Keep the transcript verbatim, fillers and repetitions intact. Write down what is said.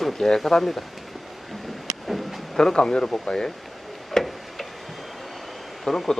깨끗합니다. 트렁크 한번 열어볼까요? 트렁크도.